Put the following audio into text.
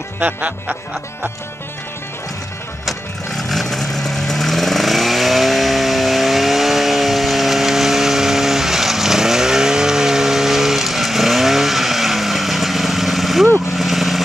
Woo!